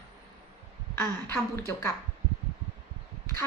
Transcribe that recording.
ทำบุญเกี่ยวกับ